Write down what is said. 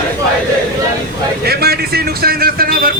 MIDC नुकसानग्रस्तांना भरपाई.